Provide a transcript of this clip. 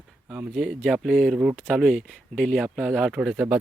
म्हणजे जे आपले रूट चालू आहे डेली आपला आठवड्याचा.